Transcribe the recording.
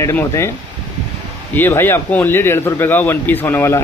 में होते हैं। ये भाई आपको ओनली 150 रुपये का वन पीस होने वाला है।